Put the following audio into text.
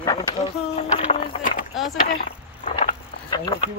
Oh, where is it? Oh, it's okay.